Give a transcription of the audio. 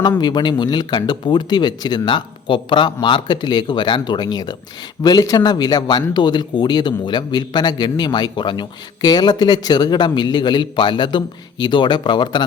ഓണം വിപണി മുന്നിൽ കണ്ട് പൂഴ്ത്തിവെച്ചിരുന്ന കൊപ്ര മാർക്കറ്റിലേക്ക് വരാൻ തുടങ്ങിയത്. വെളിച്ചെണ്ണ വില വൻതോതിൽ കൂടിയത് മൂലം വിൽപ്പന ഗണ്യമായി കുറഞ്ഞു. കേരളത്തിലെ ചെറുകിട മില്ലുകളിൽ പലതും ഇതോടെ പ്രവർത്തനം.